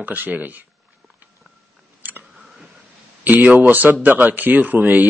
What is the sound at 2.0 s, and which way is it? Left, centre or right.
Chewing, right.